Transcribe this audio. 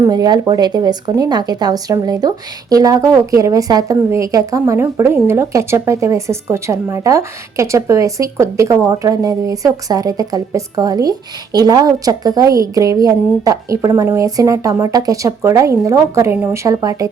మిరియాల పొడి అయితే వేసుకొని, నాకైతే అవసరం లేదు. ఇలాగా ఒక 20% వేగాక మనం ఇప్పుడు ఇందులో కెచప్ అయితే వేసేసుకోవచ్చు అనమాట. కెచప్ వేసి కొద్దిగా వాటర్ అనేది వేసి ఒకసారి అయితే కలిపేసుకోవాలి. ఇలా చక్కగా ఈ గ్రేవీ అంతా ఇప్పుడు మనం వేసిన టమాటా కెచప్ కూడా ఇందులో ఒక 2 నిమిషాల పాటు.